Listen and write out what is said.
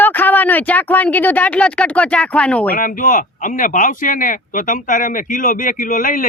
ખાવાનો હોય, ચાખવાનું કીધું તો આટલો જ કટકો ચાખવાનો હોય. પણ આમ જો અમને ભાવશે ને તો તમ તારે અમે કિલો 2 કિલો લઈ.